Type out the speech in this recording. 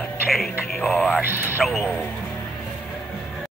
Take your soul.